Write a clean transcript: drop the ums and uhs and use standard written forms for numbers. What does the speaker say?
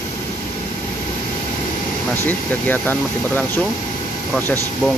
Masih kegiatan masih berlangsung, proses.